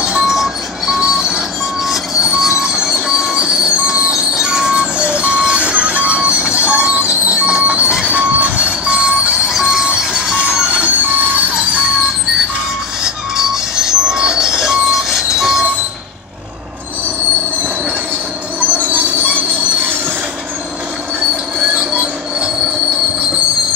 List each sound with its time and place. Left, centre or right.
0.0 s vehicle: centre
2.4 s train: centre
7.6 s music: right
8.0 s vehicle: right
13.0 s vehicle: centre
18.7 s train wheels squealing: right
21.6 s train: right